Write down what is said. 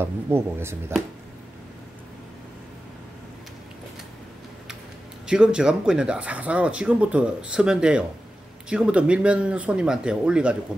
먹어보겠습니다. 지금 제가 먹고 있는데 아삭아삭하고 지금부터 서면 돼요. 지금부터 밀면 손님한테 올려가지고.